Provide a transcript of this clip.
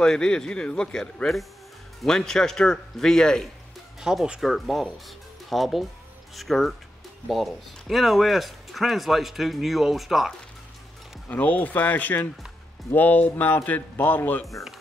It is. You didn't look at it. Ready? Winchester, VA. Hobble skirt bottles. Hobble skirt bottles. NOS translates to new old stock. An old-fashioned wall-mounted bottle opener.